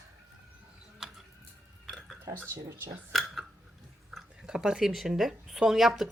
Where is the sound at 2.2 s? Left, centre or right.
Right.